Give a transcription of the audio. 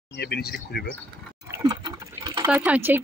Binicilik Kulübü. Zaten çek.